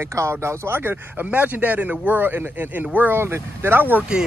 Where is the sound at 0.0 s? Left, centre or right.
Right.